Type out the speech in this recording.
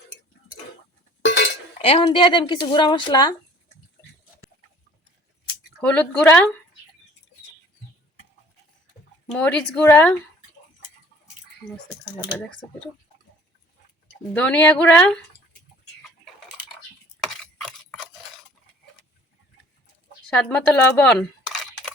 এখন দিয়ে দেন কিছু গুঁড়া মশলা, হলুদ গুঁড়া, মরিচ গুঁড়া, কালারটা দেখছো কিরকম, ধনিয়া গুঁড়া, স্বাদ মতো লবণ।